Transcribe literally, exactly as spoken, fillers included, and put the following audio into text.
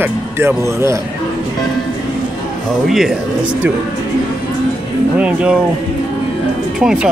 Double it up. Oh yeah, let's do it. We're gonna go twenty-five.